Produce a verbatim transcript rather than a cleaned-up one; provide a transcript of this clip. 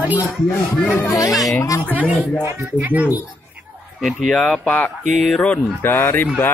Ini, ini dia Pak Kirun dari Mbak.